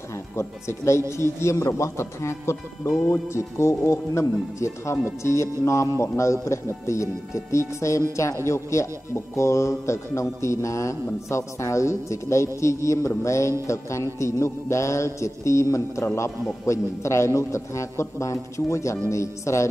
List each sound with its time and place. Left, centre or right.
0.4 s music: left